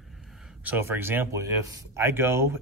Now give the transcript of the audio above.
So for example, if I go